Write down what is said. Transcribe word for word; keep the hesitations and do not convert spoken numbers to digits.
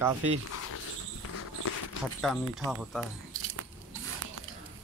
काफ़ी खट्टा मीठा होता है।